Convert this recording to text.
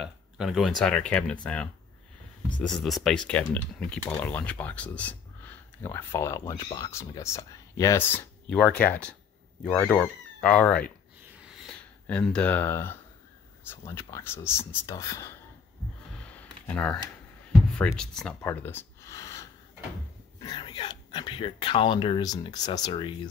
Gonna go inside our cabinets now. So this is the spice cabinet. We keep all our lunch boxes. I got my Fallout lunchbox, and we got stuff. Yes, you are cat. You are adorable. All right. And so lunch boxes and stuff. And our fridge that's not part of this. And we got up here colanders and accessories.